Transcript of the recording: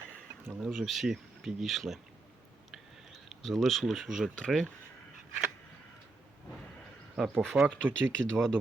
Вони вже всі підійшли. Залишилось вже три, а по факту тільки два.